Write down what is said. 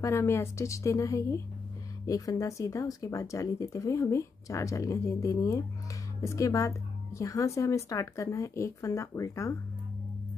पर हमें स्टिच देना है, ये एक फंदा सीधा, उसके बाद जाली देते हुए हमें 4 जालियाँ देनी है। इसके बाद यहाँ से हमें स्टार्ट करना है एक फंदा उल्टा।